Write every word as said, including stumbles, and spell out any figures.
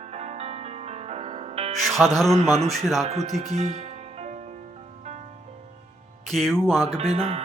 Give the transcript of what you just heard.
সাধারণ মানুষের আকুতি কি কেউ আঁকবে না?